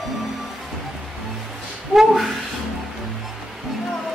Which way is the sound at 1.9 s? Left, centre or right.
Centre.